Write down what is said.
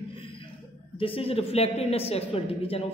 This is reflected in a sexual division of